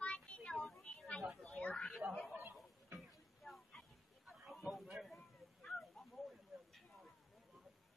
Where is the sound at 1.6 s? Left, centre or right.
Centre.